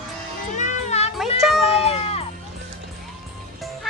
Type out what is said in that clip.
น่ารัก ไม่ใช่